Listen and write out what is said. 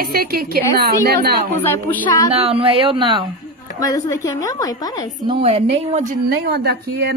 Sei quem que é. Não, né, não. sim, Você tá com os olhos puxados. Não, não é eu, não. Mas essa daqui é minha mãe, parece. Não é, nenhuma daqui é.